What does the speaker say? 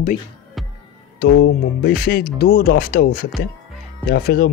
मुंबई। तो मुंबई से दो रास्ते हो सकते हैं, या फिर तो।